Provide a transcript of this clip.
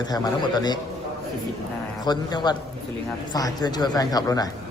ไทยมาทั้งหมดตอนนี้ 40ได้ครับ คนจังหวัด สุรินทร์ครับ ฝากเชิญชวนแฟนคลับเราหน่อย